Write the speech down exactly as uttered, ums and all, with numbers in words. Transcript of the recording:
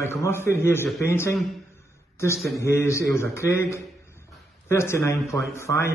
Michael Murphy, and here's your painting, Distant Haze, Ailsa Craig, thirty-nine point five.